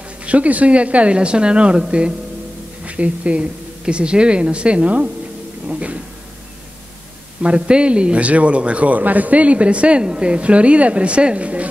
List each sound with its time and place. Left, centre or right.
0.2 s a woman's voice: right
7.4 s speech: right